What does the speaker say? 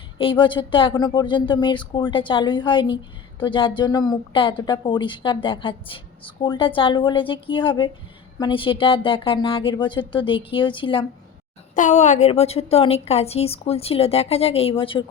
এই বছর তো এখনও পর্যন্ত মেয়ের স্কুলটা চালুই হয়নি, তো যার জন্য মুখটা এতটা পরিষ্কার দেখাচ্ছে। স্কুলটা চালু হলে যে কী হবে মানে সেটা আর দেখার না। আগের বছর তো দেখিয়েও ছিলাম, তাও আগের বছর তো অনেক কাছেই স্কুল ছিল। দেখা যাক এই বছর।